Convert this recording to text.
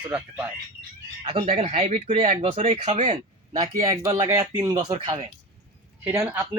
রাখতে পারেন। এখন দেখেন হাইব্রিড করে এক বছরেই খাবেন নাকি একবার লাগাই 3 বছর খাবেন, সেটা আপনি।